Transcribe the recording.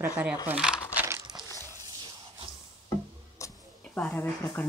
प्रकारे आपण 12व्या प्रकरणात.